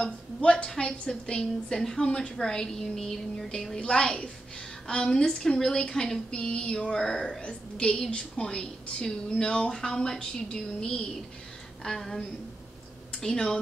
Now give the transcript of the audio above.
Of what types of things and how much variety you need in your daily life. And this can really kind of be your gauge point to know how much you do need. You know,